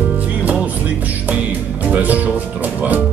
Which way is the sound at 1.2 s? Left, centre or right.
Right.